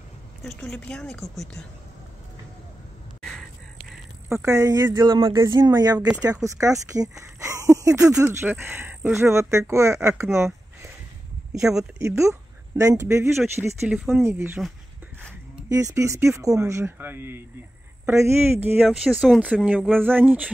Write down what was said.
Ты что ли пьяный какой-то? Пока я ездила в магазин, моя в гостях у сказки, и тут уже вот такое окно. Я вот иду, Дань, тебя вижу, а через телефон не вижу. И с пивком уже. Правее иди. Правее иди, я вообще солнце мне в глаза, ничего.